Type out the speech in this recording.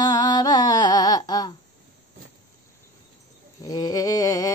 Ba.